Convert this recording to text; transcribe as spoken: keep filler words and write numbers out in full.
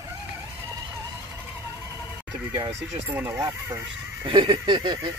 Of you guys, he's just the one that laughed first.